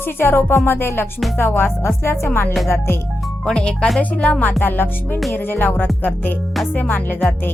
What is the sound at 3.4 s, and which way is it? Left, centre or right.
Speech, centre.